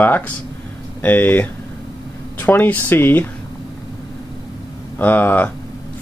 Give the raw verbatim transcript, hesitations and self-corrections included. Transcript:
Box, a twenty C uh,